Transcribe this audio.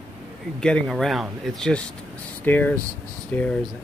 Getting around, it's just stairs, stairs,